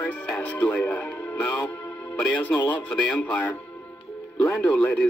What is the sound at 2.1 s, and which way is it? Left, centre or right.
Music, left.